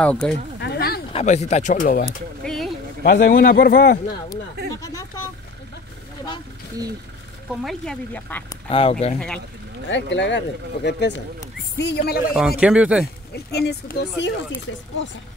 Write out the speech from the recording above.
Ok. Ajá. Ah, pues sí está cholo, va. Sí. Pasen una, porfa. Una canasta. Y como él ya vive aparte. Ah, ok. Ay, que la agarre, porque pesa. Sí, yo me la voy a ¿Con quién vive usted? Él tiene sus dos hijos y su esposa.